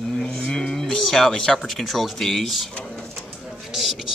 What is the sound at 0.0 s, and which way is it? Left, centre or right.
Moo, centre.